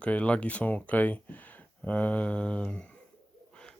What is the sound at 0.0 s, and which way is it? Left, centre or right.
Speech, centre.